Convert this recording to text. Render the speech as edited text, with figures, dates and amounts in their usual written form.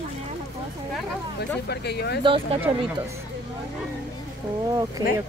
Pues sí, porque yo... Dos cachorritos. Oh, ok.